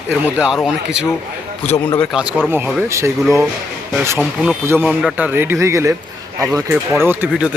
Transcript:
এর মধ্যে আরও অনেক কিছু পূজা মণ্ডপের কাজকর্ম হবে, সেইগুলো সম্পূর্ণ পূজা মণ্ডপটা রেডি হয়ে গেলে আপনাকে পরবর্তী ভিডিওতে।